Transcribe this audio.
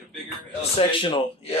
Bigger sectional. Yeah.